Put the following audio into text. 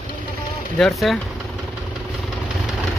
इधर से।